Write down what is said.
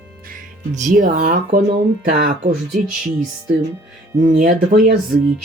Диаконом такожде чистым, недвоязычным,